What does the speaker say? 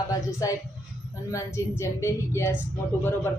આ બાજુ સાહેબ હનુમાનજીની જેમ બેસી ગયા છે, મોઢું બરોબર.